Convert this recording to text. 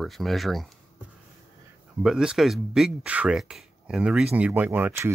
It's measuring. But this guy's big trick, and the reason you might want to choose